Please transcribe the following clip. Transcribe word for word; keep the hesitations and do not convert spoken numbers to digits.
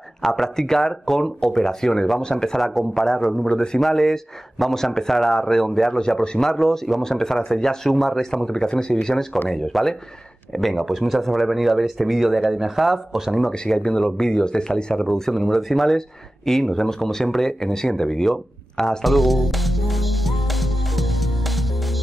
A practicar con operaciones. Vamos a empezar a comparar los números decimales, vamos a empezar a redondearlos y aproximarlos y vamos a empezar a hacer ya sumas, restas, multiplicaciones y divisiones con ellos, ¿vale? Venga, pues muchas gracias por haber venido a ver este vídeo de Academia Hub. Os animo a que sigáis viendo los vídeos de esta lista de reproducción de números decimales y nos vemos como siempre en el siguiente vídeo. ¡Hasta luego!